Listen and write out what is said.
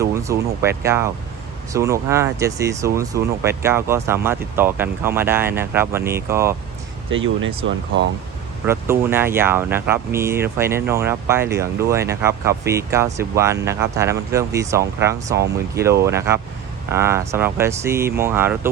0 0689 065 740 0689 ก็สามารถติดต่อกันเข้ามาได้นะครับ วันนี้ก็ จะอยู่ในส่วนของรถตู้หน้ายาวนะครับ มีไฟแนนซ์รองรับป้ายเหลืองด้วยนะครับ ขับฟรี 90 วันนะครับ ถ่ายน้ำมันเครื่องฟรี 2 ครั้ง 20,000 กิโลนะครับ สำหรับใครที่มองหารถตู้